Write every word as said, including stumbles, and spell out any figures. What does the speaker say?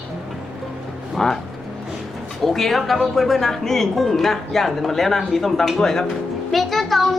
มา โอเคครับนะเพื่อนๆนะนี่กุ้งนะย่างเสร็จหมดแล้วนะมีส้มตำด้วยครับ มีเจ้าตรง